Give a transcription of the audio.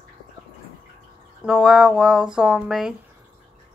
Noel Wells on me.